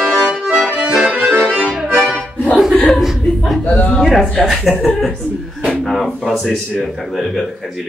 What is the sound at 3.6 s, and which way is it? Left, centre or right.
Speech, left.